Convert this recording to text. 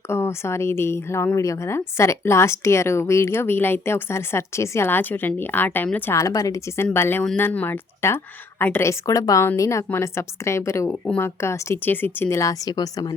Sorry, ఇది long video కదా. సరే, last year video వీలైతే ఒకసారి సెర్చ్ చేసి అలా చూడండి. ఆ టైంలో చాలా బాగా రెడీ చేశాను, భలే ఉందన్నమాట. ఆ డ్రెస్ కూడా బాగుంది. నాకు మన సబ్స్క్రైబర్ ఉమాక్క స్టిచ్ చేసి ఇచ్చింది లాస్ట్ ఇయర్ కోసం అని.